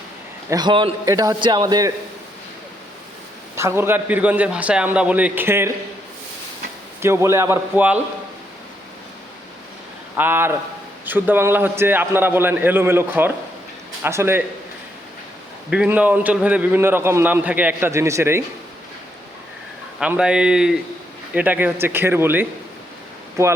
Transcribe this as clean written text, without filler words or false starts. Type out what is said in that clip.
এখন এটা হচ্ছে আমাদের ঠাকুরঘাট পীরগঞ্জের ভাষায় আমরা বলি খের, কেউ বলে আবার পোয়াল, আর শুদ্ধ বাংলা হচ্ছে আপনারা বলেন এলোমেলো খড়। আসলে বিভিন্ন অঞ্চলভেদে বিভিন্ন রকম নাম থাকে একটা জিনিসেরই। আমরা এটাকে হচ্ছে খের বলি, পোয়াল।